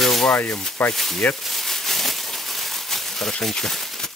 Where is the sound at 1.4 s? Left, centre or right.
Centre.